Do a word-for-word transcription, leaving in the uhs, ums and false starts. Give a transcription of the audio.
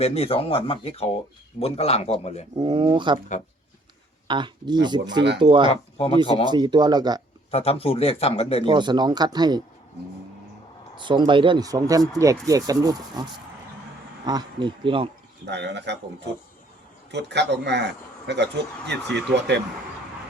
แบบนี้สองงวดมักที่เขาบนกับล่างพร้อมหมดเลย โอ้ครับ ครับ อ่ะยี่สิบสี่ตัว ครับพอมัน ยี่สิบ เข้ามา สี่ตัวแล้วก็ ถ้าทำสูตรเลขซ้ำกันเลยนี่ พ่อสนองคัดให้ อืม สองใบเด้อนี่สองแผ่นแยกแยกกันดูอ๋ออ่ะนี่พี่น้อง ได้แล้วนะครับผมชุดชุดคัดออกมา แล้วก็ชุดยี่สิบสี่ตัวเต็ม